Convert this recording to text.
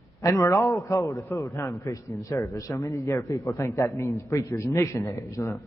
And we're all called to full-time Christian service. So many dear people think that means preachers and missionaries.